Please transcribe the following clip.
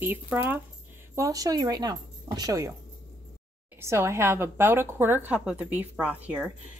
Beef broth. Well, I'll show you right now. I'll show you. So I have about a quarter cup of the beef broth here.